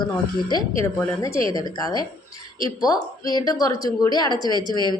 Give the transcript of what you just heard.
നോക്കിയിട്ട് ഇതുപോലെ ഒന്ന് ചെയ്തെടുക്കാവേ. ഇപ്പോൾ വീണ്ടും കുറച്ചും കൂടി അടച്ച് വെച്ച്.